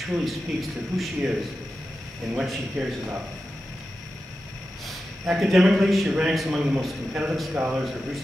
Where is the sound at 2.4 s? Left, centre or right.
Centre.